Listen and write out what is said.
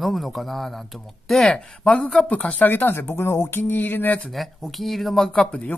むのかななんて思って、マグカップ貸してあげたんですよ。僕のお気に入りのやつね。お気に入りのマグカップでよ。